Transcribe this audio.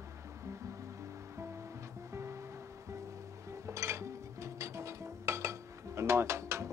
A nice